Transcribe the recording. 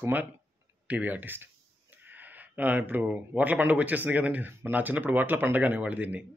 Kumar, TV artist. ఇప్పుడు ఓట్ల పండుగ వచ్చేసింది కదండి. నా చిన్నప్పుడు ఓట్ల పండుగ అనేవాళ్ళు దీన్ని.